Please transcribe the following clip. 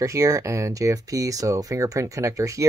Here and JFP, so fingerprint connector here.